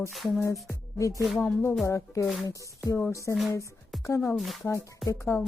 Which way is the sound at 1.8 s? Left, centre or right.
Left.